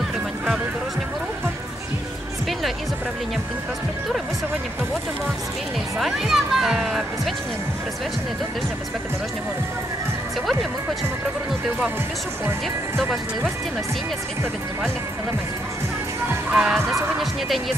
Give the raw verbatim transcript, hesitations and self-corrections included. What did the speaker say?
Дотримань правил дорожнього руху. Спільно із управлінням інфраструктури ми сьогодні проводимо спільний захід, е, присвячений, присвячений до тижня безпеки дорожнього руху. Сьогодні ми хочемо привернути увагу пішоходів до важливості носіння світловідбивальних елементів. Е, На сьогоднішній день є